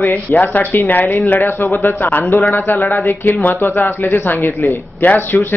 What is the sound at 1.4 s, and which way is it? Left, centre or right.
A woman's voice, left.